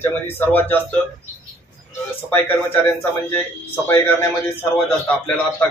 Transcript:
त्याच्यामध्ये सर्वात जास्त सफाई कर्मचाऱ्यांचा, म्हणजे सफाई करण्यामध्ये सर्वात जास्त आपल्याला आता.